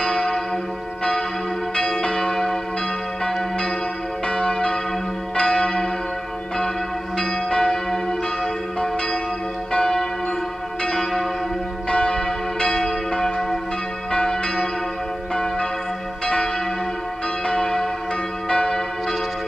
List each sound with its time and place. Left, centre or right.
0.0 s church bell: centre
1.8 s church bell: centre
4.3 s church bell: centre
7.2 s church bell: centre
9.7 s church bell: centre
17.5 s church bell: centre